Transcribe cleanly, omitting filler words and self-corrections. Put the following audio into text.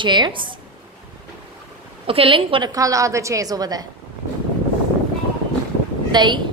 Chairs. Okay, Link, what color are the chairs over there? They.